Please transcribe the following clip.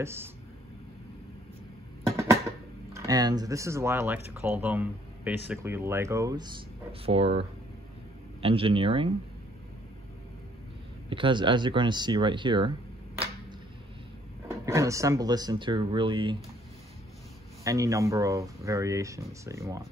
And this is why I like to call them basically Legos for engineering, because as you're going to see right here, you can assemble this into really any number of variations that you want.